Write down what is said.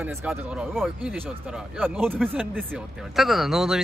んですかってところ、もういいでしょって言ったら、いや、納富さんですよって言われた。ただの納富。